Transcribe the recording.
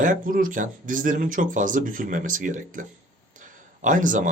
Ayak vururken dizlerimin çok fazla bükülmemesi gerekli. Aynı zamanda